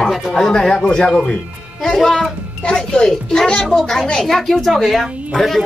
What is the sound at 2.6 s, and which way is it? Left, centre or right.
A woman's voice, centre.